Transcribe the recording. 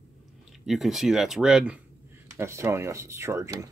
You can see that's red. That's telling us it's charging.